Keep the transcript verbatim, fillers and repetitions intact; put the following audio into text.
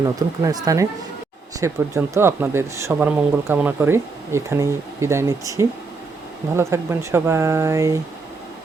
নতুন কোনো স্থানে। সে পর্যন্ত আপনাদের সবার মঙ্গল কামনা করে এখানেই বিদায় নিচ্ছি। ভালো থাকবেন সবাই।